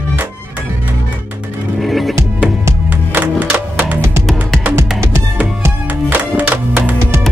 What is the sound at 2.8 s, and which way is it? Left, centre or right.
Music, right.